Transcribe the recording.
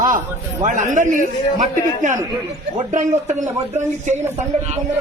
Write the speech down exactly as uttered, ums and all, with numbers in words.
వాళ్ళందరినీ మట్టి పెట్టినాను. వడ్రంగి వస్తాడు, వడ్రంగి చేయని సంగతి. కొందరు.